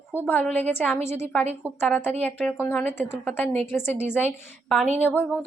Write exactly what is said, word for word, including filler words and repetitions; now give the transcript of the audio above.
খুব ভালো লেগেছে। আমি যদি পারি খুব তাড়াতাড়ি একটা এরকম ধরনের তেঁতুল পাতার নেকলেসের ডিজাইন বানিয়ে নেবো এবং।